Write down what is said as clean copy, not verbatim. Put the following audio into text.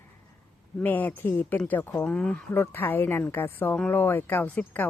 แม่ที่เป็นเจ้าของรถไถนั่นก็299